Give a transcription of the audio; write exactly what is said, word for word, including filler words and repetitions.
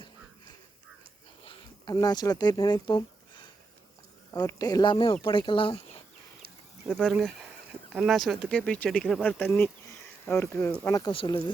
அருணாச்சலத்தை நினைப்போம், அவர்கிட்ட எல்லாமே ஒப்படைக்கலாம். இது பாருங்கள், அருணாச்சலத்துக்கே பீச் அடிக்கிற மாதிரி தண்ணி அவருக்கு வணக்கம் சொல்லுது.